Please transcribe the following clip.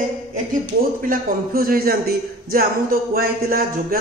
ଏଠି ବହୁତ ପିଲା କନଫ୍ୟୁଜ ହେଇଯାନ୍ତି ଯେ ଆମକୁ ତ କୁହାହେଇଥିଲା।